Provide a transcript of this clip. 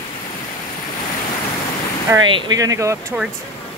All right, we're gonna go up towards